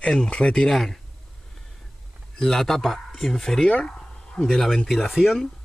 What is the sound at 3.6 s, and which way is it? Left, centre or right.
Speech, centre.